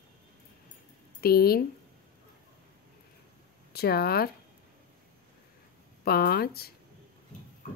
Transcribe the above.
3, 4, 5।